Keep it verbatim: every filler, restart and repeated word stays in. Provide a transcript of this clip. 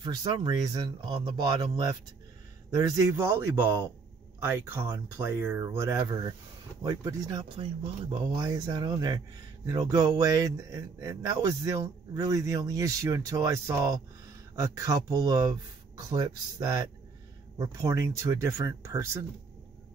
For some reason, on the bottom left, there's a volleyball icon player, whatever. Like, but he's not playing volleyball. Why is that on there? And it'll go away. And, and, and that was the really the only issue until I saw a couple of clips that were pointing to a different person.